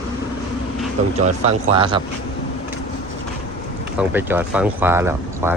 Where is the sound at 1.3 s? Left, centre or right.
Centre.